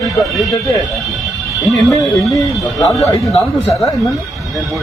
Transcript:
ఏంటంటే ఎన్ని ఎన్ని ఎన్ని నాలుగు, ఐదు, నాలుగు సారా ఎమ్మెల్యే?